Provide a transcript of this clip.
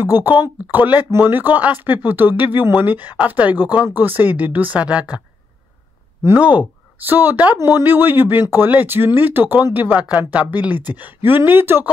You go come collect money, come ask people to give you money, after you go come go say you dey do sadaka. No. So that money wey you been collect, you need to come give accountability. You need to.